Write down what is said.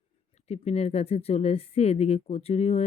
টিফিনের কাছে চলে এসেছি। এদিকে কচুরি হয়ে।